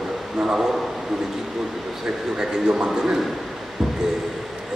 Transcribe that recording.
Una labor de un equipo de Sergio que ha querido mantenerlo, porque